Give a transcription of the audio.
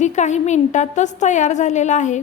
काही मिनिटातच तयार झालेला आहे.